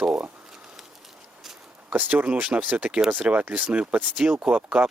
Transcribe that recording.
Костер нужно все-таки разрывать лесную подстилку, обкапывать.